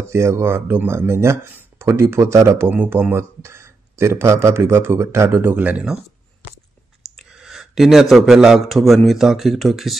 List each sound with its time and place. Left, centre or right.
0.0 s speech: right
2.7 s speech: right
3.2 s speech: right
5.4 s speech: right
7.3 s speech: centre